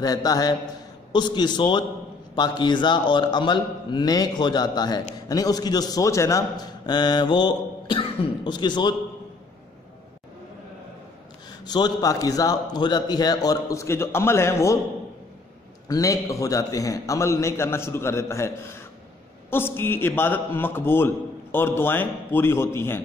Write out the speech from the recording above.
रहता है। उसकी सोच पाकीज़ा और अमल नेक हो जाता है। यानी उसकी जो सोच है ना, वो उसकी सोच पाकीज़ा हो जाती है और उसके जो अमल हैं वो नेक हो जाते हैं, अमल नेक करना शुरू कर देता है। उसकी इबादत मकबूल और दुआएं पूरी होती हैं।